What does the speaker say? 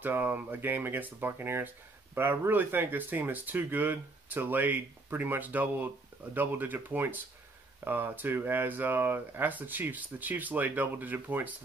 A game against the Buccaneers. But I really think this team is too good to lay pretty much double-digit points to. As the Chiefs. The Chiefs laid double-digit points to